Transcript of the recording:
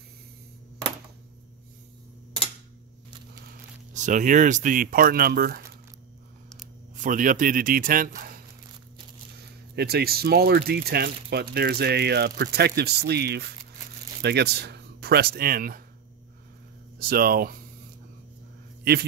So here's the part number for the updated detent. It's a smaller detent, but there's a protective sleeve that gets pressed in. So if